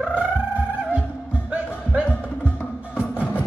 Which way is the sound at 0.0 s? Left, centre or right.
Right.